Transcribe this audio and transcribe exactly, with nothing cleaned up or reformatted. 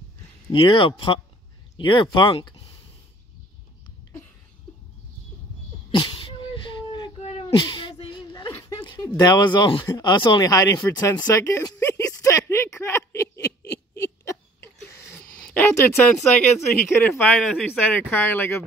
You're a punk. You're a punk. I wish I would recorded when I started saying he's not a crybaby. That was only, us only hiding for ten seconds. He started crying. After ten seconds, and he couldn't find us, he started crying like a